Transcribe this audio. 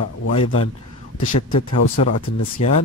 وأيضا تشتتها وسرعة النسيان.